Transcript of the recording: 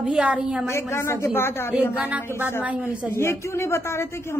अभी आ रही है एक गाना के बाद आ रही है। एक गाना के बाद माही मनीषा जी। ये क्यों नहीं बता रहे थे कि हम?